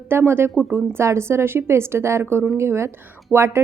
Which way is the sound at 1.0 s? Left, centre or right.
Right.